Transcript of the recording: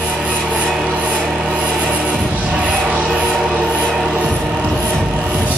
(no speech)